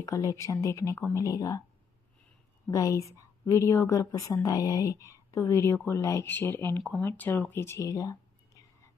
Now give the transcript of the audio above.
Collection देखने को मिलेगा। गाइस, वीडियो अगर पसंद आया है तो वीडियो को like, share and comment जरूर कीजिएगा।